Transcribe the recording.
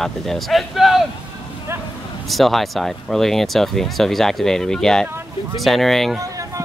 Got the disc. Still high side. We're looking at Sophie. Sophie's activated. We get centering.